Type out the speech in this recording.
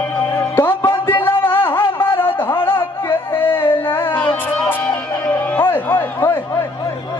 तब दिलवा हमारा धड़केला। ओए ओए।